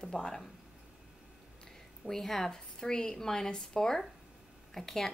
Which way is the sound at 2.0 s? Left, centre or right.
Centre.